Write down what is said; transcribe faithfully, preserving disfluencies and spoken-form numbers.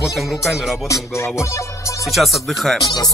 Работаем руками, работаем головой. Сейчас отдыхаем.